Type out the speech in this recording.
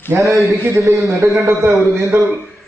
ഞാൻ ഇടുക്കി ജില്ലയിൽ നെടുങ്കണ്ടത്തെ ഒരു നീന്തൽ